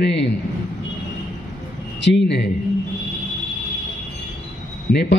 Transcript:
चीन है, नेपाल।